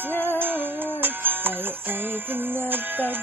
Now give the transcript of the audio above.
Tayo ay pinagtagpo.